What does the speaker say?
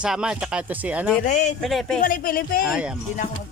Sama, tsaka ito si ano. Dire. Felipe. Di ba na Felipe? Ay, amo. Di na ako.